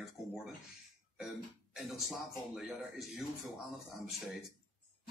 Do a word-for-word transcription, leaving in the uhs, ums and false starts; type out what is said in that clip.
Kon worden. Um, en dat slaapwandelen, ja, daar is heel veel aandacht aan besteed.